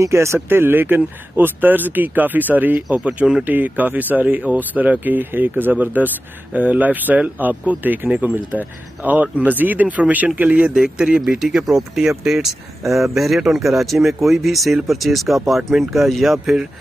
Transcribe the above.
कह सकते, लेकिन उस तर्ज की काफ़ी सारी अपॉर्चुनिटी, काफ़ी सारी उस तरह की एक ज़बरदस्त लाइफस्टाइल आपको देखने को मिलता है। और मज़ीद इंफॉर्मेशन के लिए देखते रहिए BTK property updates. Bahria town Karachi में कोई भी सेल परचेज़ का, अपार्टमेंट का या फिर